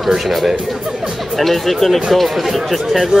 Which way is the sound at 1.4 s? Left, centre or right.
Centre.